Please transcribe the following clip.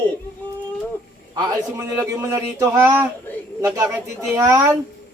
Aalisin mo, nilagay mo na rito, ha? Nagkakaintindihan?